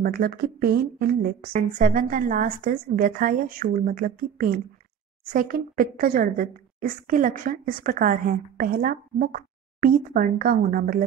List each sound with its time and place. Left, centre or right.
0.0 s speech: right